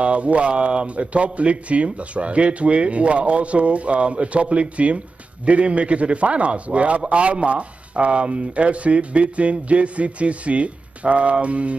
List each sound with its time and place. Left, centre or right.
0.0 s a man's voice: right